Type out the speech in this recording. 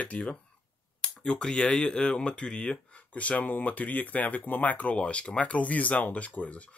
Eu criei uma teoria que eu chamo uma teoria que tem a ver com uma macrológica, macrovisão das coisas.